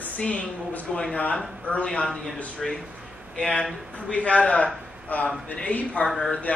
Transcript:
Seeing what was going on early on in the industry, and we had an AE partner that.